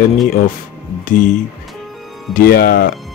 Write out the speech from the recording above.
Any of their.